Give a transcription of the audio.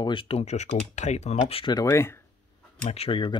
Always don't just go tighten them up straight away. Make sure you're going